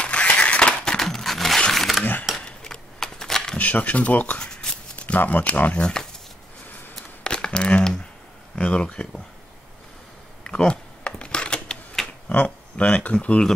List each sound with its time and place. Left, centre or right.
0.0 s a sound: left
0.9 s a sound: centre
1.7 s mechanisms: centre
2.4 s a sound: centre
3.5 s speech: left
4.4 s shuffling cards: centre
4.9 s speech: left
7.2 s crumpling: centre
8.5 s speech: left
10.4 s typewriter: centre
12.3 s speech: left